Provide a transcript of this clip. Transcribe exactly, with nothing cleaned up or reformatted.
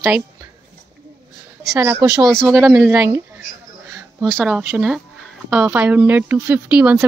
Type. Sir आपको shawls वगैरह मिल जाएंगे, बहुत सारा ऑप्शन है। Five hundred, two fifty, one.